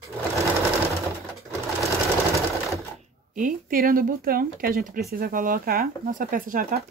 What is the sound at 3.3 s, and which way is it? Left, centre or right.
Speech, right.